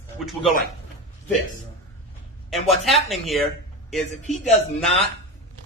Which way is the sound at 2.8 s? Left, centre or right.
Centre.